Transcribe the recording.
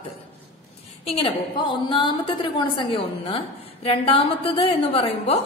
ഇങ്ങനെ പോകും. അപ്പൊ ഒന്നാമത്തെ ത്രികോണ സംഖ്യ 1, രണ്ടാമത്തത് എന്ന് പറയുമ്പോൾ